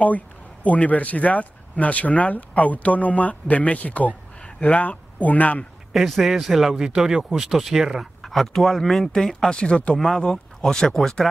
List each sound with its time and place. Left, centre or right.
0.7 s speech: left
5.9 s speech: centre
9.6 s speech: left
9.9 s speech: centre